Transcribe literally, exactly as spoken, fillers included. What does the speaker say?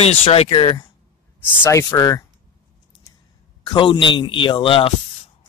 Striker, Cypher, codename E L F.